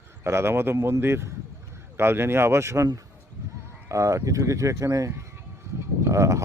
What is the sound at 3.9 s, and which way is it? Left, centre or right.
Speech, right.